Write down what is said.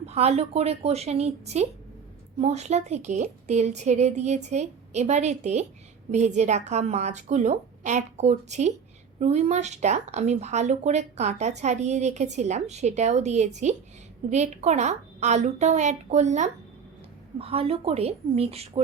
ভালো করে কষে নিচ্ছি। মশলা থেকে তেল ছেড়ে দিয়েছে। এবার এতে ভেজে রাখা মাছগুলো অ্যাড করছি। রুই মাছটা আমি ভালো করে কাঁটা ছাড়িয়ে রেখেছিলাম, সেটাও দিয়েছি। গ্রেট করা আলুটাও অ্যাড করলাম। ভালো করে মিক্স করে।